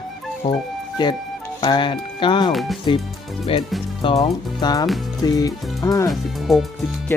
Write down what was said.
6 7 8 9 10 11 12 3 4 5 16 17